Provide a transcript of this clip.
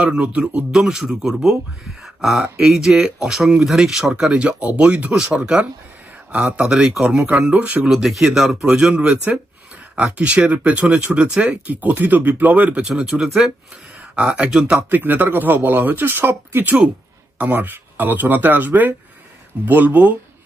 নতুন উদ্যম শুরু করব। এই যে অসাংবিধানিক সরকার, এই যে অবৈধ সরকার, তাদের এই কর্মকাণ্ড সেগুলো দেখিয়ে দেওয়ার প্রয়োজন রয়েছে। কিসের পেছনে ছুটেছে, কি কথিত বিপ্লবের পেছনে ছুটেছে, একজন তাত্ত্বিক নেতার কথাও বলা হয়েছে। সবকিছু আমার আলোচনাতে আসবে, বলবো।